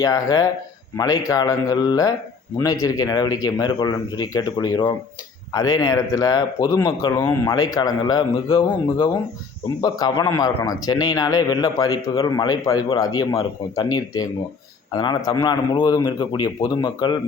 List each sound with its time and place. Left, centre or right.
0.0 s a man's voice: centre